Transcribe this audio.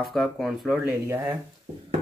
Half cup cornflour ले लिया है।